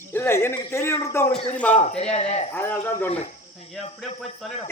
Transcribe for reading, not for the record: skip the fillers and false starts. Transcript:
இல்ல, எனக்கு தெரியுன்றது உங்களுக்கு தெரியுமா? தெரியாதே. அதனால தான் சொன்னேன். எப்படியோ போய் தொலைடா.